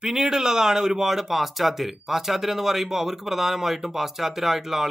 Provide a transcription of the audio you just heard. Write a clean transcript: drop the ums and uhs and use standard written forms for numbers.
പിന്നീടുള്ളതാണ് ഒരുപാട് പാശ്ചാത്യർ. പാശ്ചാത്യർ എന്ന് പറയുമ്പോൾ അവർക്ക് പ്രധാനമായിട്ടും പാശ്ചാത്യരായിട്ടുള്ള